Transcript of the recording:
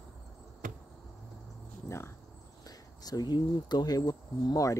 Nah. So you go ahead with Marty.